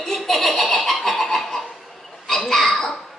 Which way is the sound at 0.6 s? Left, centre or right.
Centre.